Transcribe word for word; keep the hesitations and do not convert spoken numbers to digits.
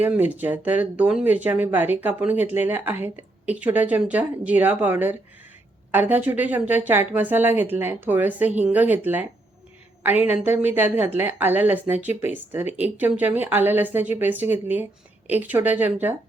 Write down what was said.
मिरच्या, तर दोन मिरच्या मी बारीक कापून घेतलेल्या आहेत. एक छोटा चमचा जिरा पावडर, अर्धा छोटे चमचा चाट मसाला घेतला आहे, थोडंसं हिंग घेतलं आहे आणि नंतर मी त्यात घातलं आहे आलं लसणाची पेस्ट. तर एक चमचा मी आलं लसणाची पेस्ट घेतली आहे, एक छोटा चमचा.